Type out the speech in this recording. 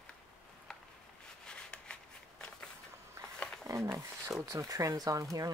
And I sewed some trims on here.